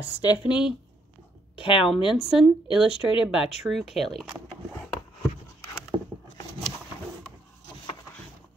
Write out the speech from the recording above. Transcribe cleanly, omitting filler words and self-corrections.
Stephanie Kalmenson, illustrated by True Kelly.